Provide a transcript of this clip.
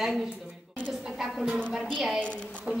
Tecnici. Spettacolo Lombardia è il